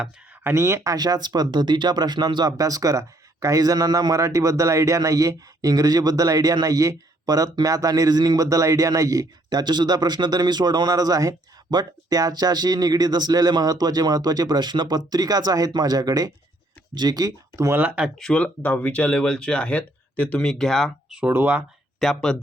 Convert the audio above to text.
आणि अशाच पद्धतीच्या प्रश्नांचा अभ्यास करा. काही जणांना मराठीबद्दल आयडिया नाही आहे, इंग्रजीबद्दल आयडिया नाही आहे, परत मॅथ आणि रिझनिंगबद्दल आयडिया नाही आहे. त्याचेसुद्धा प्रश्न तर मी सोडवणारच आहे, बट त्याच्याशी निगडीत असलेले महत्त्वाचे महत्त्वाचे प्रश्नपत्रिकाच आहेत माझ्याकडे, जे की तुम्हाला ॲक्च्युअल दहावीच्या लेवलचे आहेत. ते तुम्ही घ्या, सोडवा त्या पद्धती.